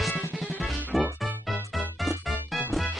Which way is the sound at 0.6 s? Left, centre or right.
Centre.